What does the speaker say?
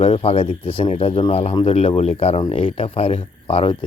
ফাঁকা দেখতেছেন, এটার জন্য আলহামদুলিল্লাহ বলি, কারণ এইটা পার হইতে।